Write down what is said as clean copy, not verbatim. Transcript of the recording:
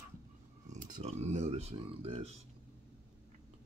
So I'm noticing this.